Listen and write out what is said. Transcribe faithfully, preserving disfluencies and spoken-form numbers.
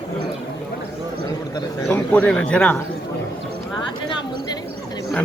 ತುಮಕೂರಿನ ಜನ.